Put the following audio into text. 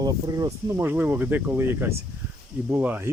Прирост, ну, можливо, деколи якась і була.